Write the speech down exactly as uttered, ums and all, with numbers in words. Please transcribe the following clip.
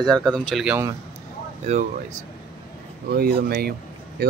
हज़ार कदम चल गया हूँ मैं। ये देखो गाइस, वो ये तो मैं ही हूँ। ये।